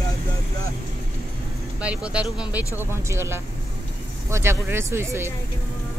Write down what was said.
ବାରିପଦାରୁ ମୁମ୍ବାଇ ଛକ ପହଞ୍ଚିଗଲା ଅଜାକୁଡ଼ିରେ ଶୋଇ ଶୋଇ।